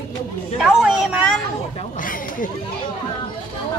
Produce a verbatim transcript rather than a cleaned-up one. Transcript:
Cháu em anh.